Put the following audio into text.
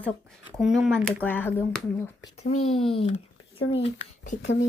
공룡 만들 거야. 학용품으로. 피크민, 피크민, 피크민.